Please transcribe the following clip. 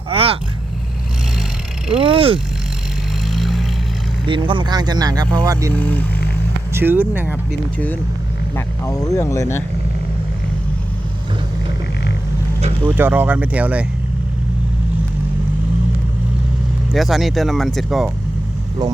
อ่ะ ดินค่อนข้างจะหนักครับ เพราะว่าดิน ชื้นนะครับ ดินชื้นหนักเอาเรื่องเลยนะ ดูจอรอกันไปแถวเลย เดี๋ยวสถานีเติมน้ำมันเสร็จก็ ลง